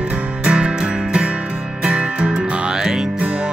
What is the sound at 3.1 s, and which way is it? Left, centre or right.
Music, right.